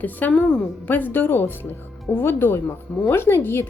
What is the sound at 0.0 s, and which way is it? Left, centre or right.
Speech, left.